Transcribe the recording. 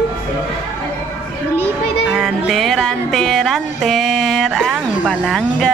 Malipay na. Anter, anter, anter, ang palangga.